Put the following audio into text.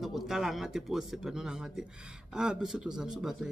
Kotala nga te mpo osepano na nga te. Ah, biso toza biso bato.